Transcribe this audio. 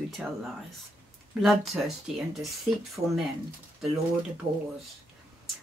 Who tell lies. Bloodthirsty and deceitful men, the Lord abhors.